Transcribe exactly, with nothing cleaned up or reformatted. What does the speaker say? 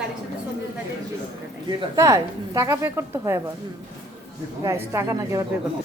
তাই টাকা পে করতে হয় আবার গাইস, টাকা নাকি আবার পে করতে।